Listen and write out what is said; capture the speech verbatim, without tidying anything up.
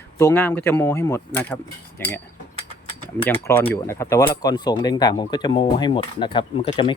ตัวง่ามก็จะโมให้หมดนะครับ อย่างเงี้ย มันยังคลอนอยู่นะครับ แต่ว่าละกอนส่งต่างๆผมก็จะโมให้หมดนะครับ มันก็จะไม่